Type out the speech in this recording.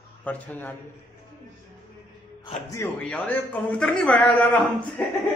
परछाई आ गई। हद ही हो गई यार, ये कबूतर नहीं भगाया जा रहा हमसे।